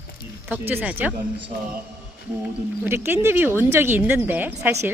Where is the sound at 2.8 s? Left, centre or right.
Right.